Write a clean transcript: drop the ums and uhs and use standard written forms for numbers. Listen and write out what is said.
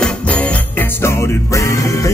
It started raining.